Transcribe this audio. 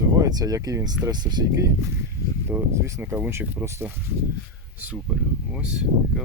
Розвивається, який він стресостійкий, то, звісно, кавунчик просто супер. Ось.